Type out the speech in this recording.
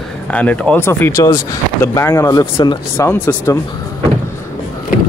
And it also features the Bang & Olufsen sound system.